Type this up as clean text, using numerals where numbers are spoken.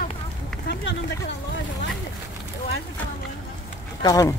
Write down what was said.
Sabe o nome daquela loja lá, gente? Eu acho aquela loja lá. Carro.